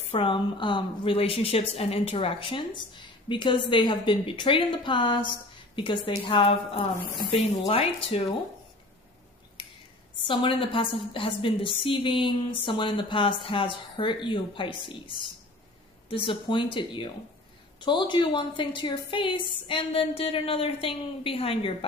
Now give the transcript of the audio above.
From relationships and interactions because they have been betrayed in the past, because they have been lied to. Someone in the past has been deceiving. Someone in the past has hurt you, Pisces, disappointed you, told you one thing to your face and then did another thing behind your back.